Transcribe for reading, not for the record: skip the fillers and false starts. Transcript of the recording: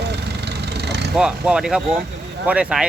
พ่อสวัสดีครับผมพ่อได้สาย